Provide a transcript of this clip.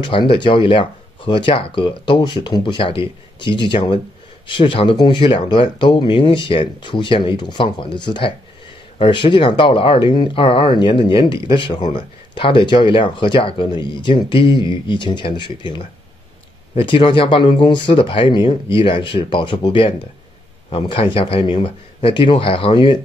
船的交易量和价格都是同步下跌，急剧降温，市场的供需两端都明显出现了一种放缓的姿态。而实际上到了2022年的年底的时候呢，它的交易量和价格呢已经低于疫情前的水平了。那集装箱班轮公司的排名依然是保持不变的。我们看一下排名吧。那地中海航运。